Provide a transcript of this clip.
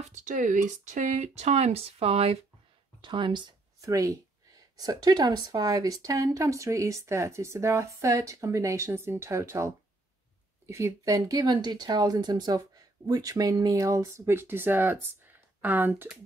Have to do is 2 times 5 times 3. So 2 times 5 is 10, times 3 is 30. So there are 30 combinations in total. If you then given details in terms of which main meals, which desserts, and